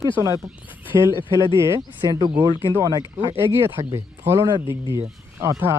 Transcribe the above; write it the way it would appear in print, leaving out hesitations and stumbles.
পিছনে ফেলে দিয়ে সেন্টু গোল্ড কিন্তু অনেক এগিয়ে থাকবে ফলনের দিক দিয়ে। অর্থাৎ।